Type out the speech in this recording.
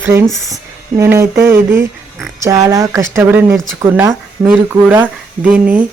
Friends, నేనైతే ఇది చాలా కష్టపడి నేర్చుకున్నా. మీరు కూడా దీన్ని.